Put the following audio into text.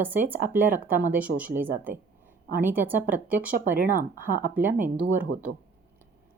तसेच आपल्या रक्तामध्ये शोषले जाते आणि त्याचा प्रत्यक्ष परिणाम हा आपल्या मेंदूवर होतो.